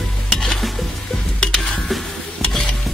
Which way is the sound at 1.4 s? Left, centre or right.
Centre.